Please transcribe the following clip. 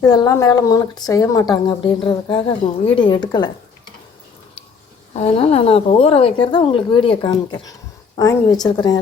இதெல்லாம் மேலே முன்னுக்கிட்டு செய்ய மாட்டாங்க அப்படின்றதுக்காக வீடியோ எடுக்கலை. அதனால் நான் இப்போ ஊற வைக்கிறத உங்களுக்கு வீடியோ காமிக்கிறேன். வாங்கி வச்சுருக்கிறேன்.